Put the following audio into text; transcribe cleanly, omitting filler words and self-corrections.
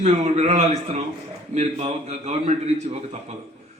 మేము విరాళాలు ఇస్తున్నాం, మీరు గవర్నమెంట్ నుంచి ఇవ్వక తప్పదు.